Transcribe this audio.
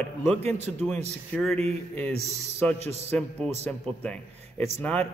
Look into doing security is such a simple, simple thing. It's not.